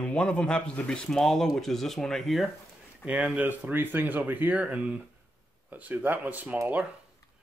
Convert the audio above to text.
And one of them happens to be smaller, which is this one right here. And there's three things over here, and let's see, that one's smaller.